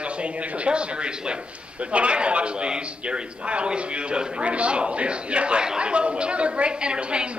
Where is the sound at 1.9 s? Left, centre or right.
Right.